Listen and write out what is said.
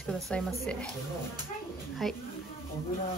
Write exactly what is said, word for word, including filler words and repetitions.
くださいませ。はい。